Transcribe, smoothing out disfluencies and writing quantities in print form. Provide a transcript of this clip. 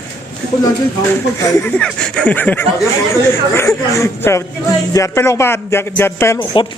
คนยังกินข้าวคนไข้ ครับ อยากไปโรงพยาบาล อยากไปอด